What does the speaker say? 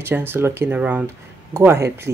Looking around. Go ahead, please.